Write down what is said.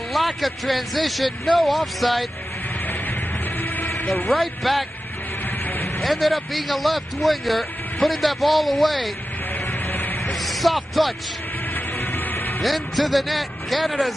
Lack of transition, no offside. The right back ended up being a left winger, putting that ball away. A soft touch into the net. Canada's